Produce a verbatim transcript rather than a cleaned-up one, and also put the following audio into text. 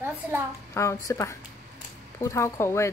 我要吃了。好，吃吧，葡萄口味。